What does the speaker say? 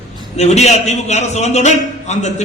இந்த விடியா திமுக அரசு வந்தவுடன் அந்த